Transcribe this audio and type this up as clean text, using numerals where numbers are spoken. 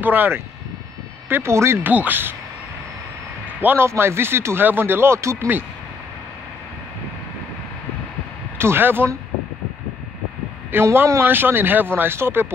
Library. People read books. One of my visit to heaven, the Lord took me to heaven. In one mansion in heaven, I saw people.